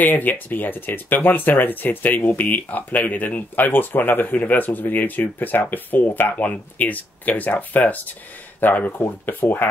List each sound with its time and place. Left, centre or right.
0.0 s speech: left